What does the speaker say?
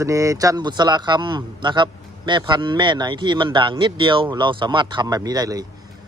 เสน่ห์จันทร์บุษราคำนะครับ แม่พันธุ์แม่ไหนที่มันด่างนิดเดียว เราสามารถทำแบบนี้ได้เลย